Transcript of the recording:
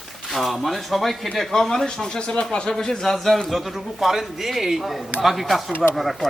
মানে সবাই খেটে খাওয়া মানে সংসার চালার পাশাপাশি যার যার যতটুকু পারেন দিয়ে এই বাকি কাজটুকু আপনারা করেন।